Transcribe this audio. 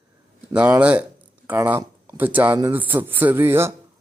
നാളെ കാണാം. അപ്പോൾ ചാനൽ സബ്സ്ക്രൈബ് ചെയ്യുക.